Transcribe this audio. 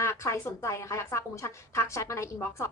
ใครสนใจนะคะ อยากทราบโปรโมชั่นทักแชทมาใน inbox สอบ